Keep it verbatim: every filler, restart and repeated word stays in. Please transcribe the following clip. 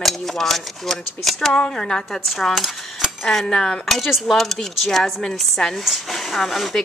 Many you want, if you want it to be strong or not that strong. And um, I just love the jasmine scent. Um, I'm a big